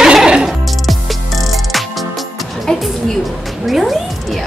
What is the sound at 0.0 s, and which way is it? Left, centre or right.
Music, centre.